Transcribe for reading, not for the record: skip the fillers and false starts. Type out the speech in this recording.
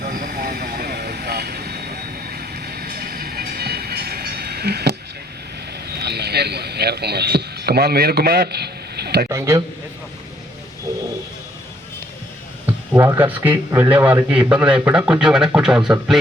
Come on Veerakumar. Thank you. వాకర్స్కి వెళ్ళే వారికి ఇబ్బంది లేకుండా కొంచెం వెనక్కి కూర్చోవాలి సార్, ప్లీజ్.